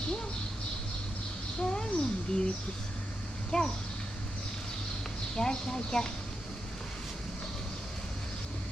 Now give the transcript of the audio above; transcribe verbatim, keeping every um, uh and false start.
Gel. Gel beauty. Gel. Gel gel gel.